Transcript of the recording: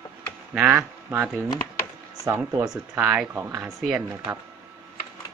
นะมาถึง 2 ตัวสุดท้ายของอาเซียนนะครับ